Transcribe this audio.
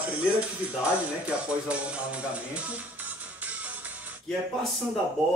Primeira atividade, né, que é após alongamento, que é passando a bola.